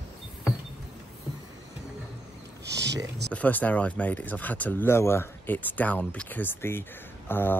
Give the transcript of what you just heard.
Shit. The first error I've made is I've had to lower it down because the